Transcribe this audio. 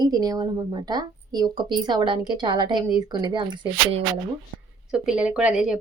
తినేవాళ్ళం అనమాట. ఈ ఒక్క పీస్ అవ్వడానికే చాలా టైం తీసుకునేది, అంతసేపు తినేవాళ్ళము. సో పిల్లలకి కూడా అదే.